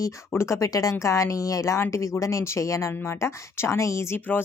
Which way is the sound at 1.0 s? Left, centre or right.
Left.